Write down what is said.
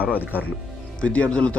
అధికారులు. విద్యార్థులతో.